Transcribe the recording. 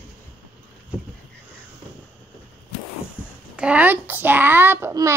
Good job,